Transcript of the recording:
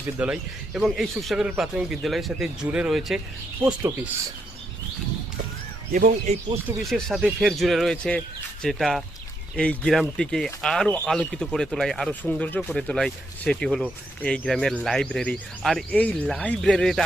বিদ্যালয় এবং এই সুখসাগরের প্রাথমিক বিদ্যালয়ের সাথে জুড়ে রয়েছে পোস্ট অফিস এবং এই পোস্ট অফিসের সাথে ফের জুড়ে রয়েছে যেটা এই গ্রামটিকে আরও আলোকিত করে তোলায়, আরও সৌন্দর্য করে তোলায়, সেটি হলো এই গ্রামের লাইব্রেরি। আর এই লাইব্রেরিটা।